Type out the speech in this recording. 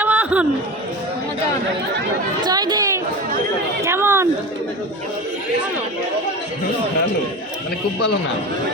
কেমন জয়দে, কেমন? ভালো, মানে খুব ভালো না।